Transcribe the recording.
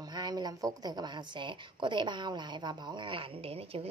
25 phút thì các bạn sẽ có thể bao lại và bỏ ngăn lạnh để nó giữ.